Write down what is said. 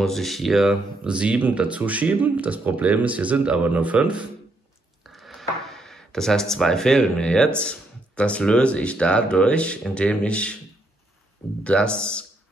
Muss ich hier 7 dazu schieben. Das Problem ist, hier sind aber nur 5. Das heißt, 2 fehlen mir jetzt. Das löse ich dadurch, indem ich das